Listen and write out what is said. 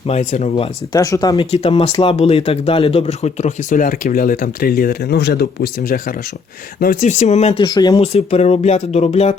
Мається на увазі. Те, що там які там масла були і так далі, добре, хоч трохи солярки вляли, там 3 літри, ну вже допустим, вже хорошо. На оці всі моменти, що я мусив переробляти, доробляти.